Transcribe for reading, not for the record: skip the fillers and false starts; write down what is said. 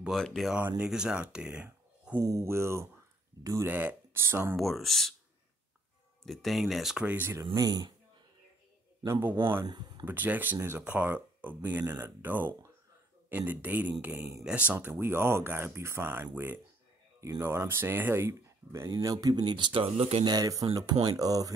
But there are niggas out there who will do that, some worse. The thing that's crazy to me, number one, rejection is a part of being an adult in the dating game. That's something we all got to be fine with. You know what I'm saying? Hell, people need to start looking at it from the point of,